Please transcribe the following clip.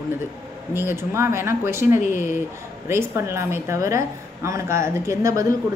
ஒன்றுது. நீங்கள் சும்மா வேணால் கொஷினரி ரைஸ் பண்ணலாமே தவிர அவனுக்கு அதுக்கு எந்த பதில்.